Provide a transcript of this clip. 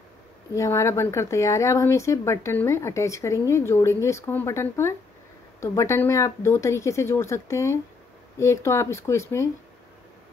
ये हमारा बनकर तैयार है। अब हम इसे बटन में अटैच करेंगे, जोड़ेंगे इसको हम बटन पर। तो बटन में आप दो तरीके से जोड़ सकते हैं। एक तो आप इसको इसमें